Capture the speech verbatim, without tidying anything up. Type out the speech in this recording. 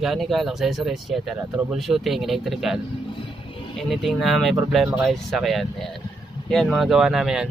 Mechanical, accessories, et cetera. Troubleshooting, electrical. Anything na may problema kayo sa sasakyan. Ayan. Yan, mga gawa namin yan.